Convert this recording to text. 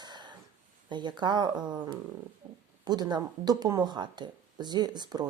яка буде нам допомагати зі зброєю.